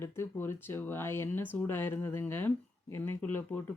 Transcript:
எடுத்து பொரிச்சு எண்ணெய் சூடாக இருந்ததுங்க. எண்ணெய்க்குள்ளே போட்டு.